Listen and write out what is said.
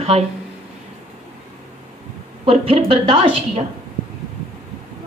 खाए और फिर बर्दाश्त किया।